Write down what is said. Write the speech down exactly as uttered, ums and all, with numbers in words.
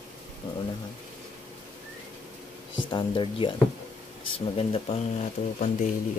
Ang unahan. Standard yan. Mas maganda pa nga ito pang daily.